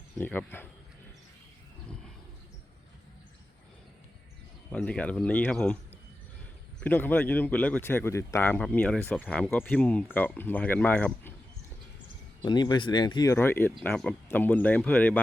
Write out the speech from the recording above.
นี่ครับ บรรยากาศวันนี้ครับผม พี่น้องครับอย่าลืมกดไลค์กดแชร์กดติดตามครับ มีอะไรสอบถามก็พิมพ์ก็มากันมาครับ วันนี้ไปแสดงที่101นะครับตำบลใดอำเภอใดบ้าง